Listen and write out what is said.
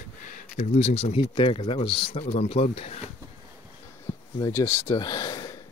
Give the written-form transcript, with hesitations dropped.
They're losing some heat there because that was unplugged. And I just